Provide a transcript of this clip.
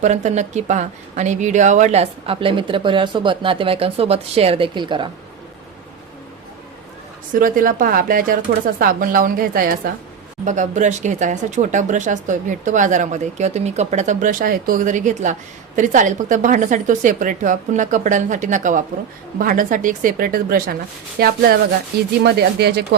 पर्यंत नक्की पहा आणि व्हिडिओ आवडल्यास आपल्या मित्रपरिवारासोबत, नातेवाईकांसोबत शेअर देखील करा. सुरुवातीला पहा, आपल्या याच्यावर थोडासा साबण लावून घ्यायचा आहे. असा बघा ब्रश घ्यायचा आहे. असा छोटा ब्रश असतो, भेटतो बाजारामध्ये, किंवा तुम्ही कपड्याचा ब्रश आहे तो जरी घेतला तरी चालेल. फक्त भांड्यासाठी तो सेपरेट ठेवा, पुन्हा कपड्यांसाठी नका वापरू. भांड्यांसाठी एक सेपरेटच ब्रश आणा. हे आपल्याला बघा इझीमध्ये अगदी याचे.